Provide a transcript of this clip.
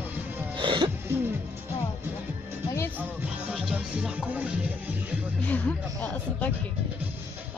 No nic. Já si ještě asi zakouřím. Já asi taky.